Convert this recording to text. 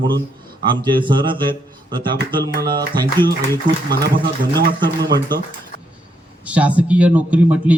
म्हणून आमचे सरच आहेत, तर त्याबद्दल मला thank you आणि खूप मनापासून धन्यवाद सर मी म्हणतो. शासकीय नोकरी म्हटली.